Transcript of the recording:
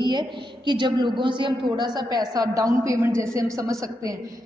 है कि जब लोगों से हम थोड़ा सा पैसा डाउन पेमेंट जैसे हम समझ सकते हैं।